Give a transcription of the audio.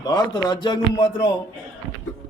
భారత రాజ్యాంగం మాత్రం.